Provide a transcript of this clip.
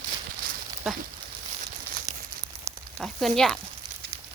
ไป ไปเพื่อนยาก